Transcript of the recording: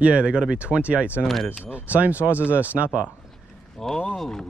Yeah, they've got to be 28 centimeters. Oh. Same size as a snapper. Oh.